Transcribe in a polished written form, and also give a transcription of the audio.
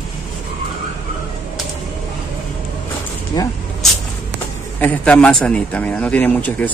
¿Ya? Esa está más sanita, mira, no tiene muchas.